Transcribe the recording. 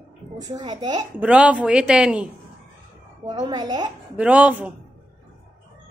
وشهداء. برافو. إيه تاني؟ وعملاء. برافو.